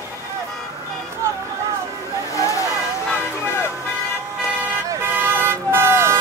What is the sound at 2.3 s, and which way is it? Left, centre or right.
Vehicle, left.